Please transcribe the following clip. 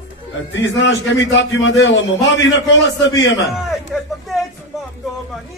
E, ti znaš kaj mi takvima delamo, mam ih na kolac nabijeme. Ajde, pa decu mam doma.